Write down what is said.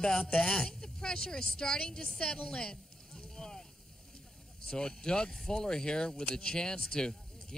About that. I think the pressure is starting to settle in. So Doug Fuller here with a chance to